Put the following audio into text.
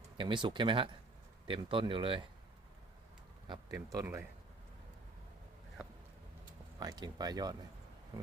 ยังไม่สุกใช่ไหมฮะเต็มต้นอยู่เลย ครับเต็มต้นเลย นะครับ ปลายกิ่งปลายยอดเลย